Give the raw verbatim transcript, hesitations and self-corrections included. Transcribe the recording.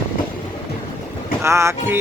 આ આખી.